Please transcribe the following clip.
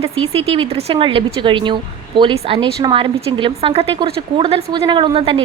CCTV ദൃശ്യങ്ങൾ ലഭിച്ചു കഴിഞ്ഞു. പോലീസ് അന്വേഷണം ആരംഭിച്ചെങ്കിലും സംഘത്തെക്കുറിച്ച് കൂടുതൽ സൂചനകളൊന്നും തന്നെ.